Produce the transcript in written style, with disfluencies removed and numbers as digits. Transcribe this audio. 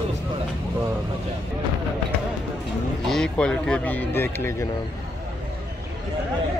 हाँ, ये क्वालिटी अभी देख ले जनाब।